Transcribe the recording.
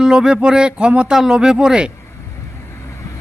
লোভে পড়ে, ক্ষমতার লোভে পড়ে।